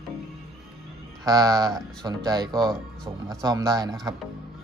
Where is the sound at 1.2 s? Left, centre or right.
Centre.